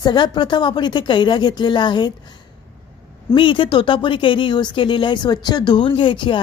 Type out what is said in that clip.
सगळ्यात प्रथम आपण इथे कैऱ्या घेतलेल्या आहेत. मी इथे तोतापुरी कैरी यूज केलेली आहे. स्वच्छ धुवून घ्यायची आहे.